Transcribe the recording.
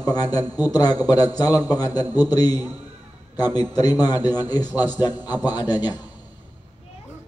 Pengantin putra kepada calon pengantin putri kami terima dengan ikhlas dan apa adanya.